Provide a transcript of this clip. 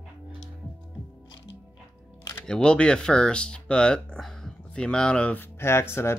It will be a first, but with the amount of packs that I've